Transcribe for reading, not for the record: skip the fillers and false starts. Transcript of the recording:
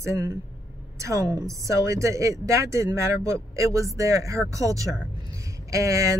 And tones. So that didn't matter, but it was her culture. And